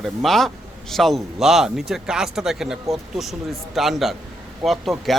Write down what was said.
মাশাআল্লাহ, নিচের কাজটা দেখেন না কত সুন্দর স্ট্যান্ডার্ড, কত।